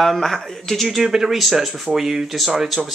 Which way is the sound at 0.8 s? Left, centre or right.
Centre.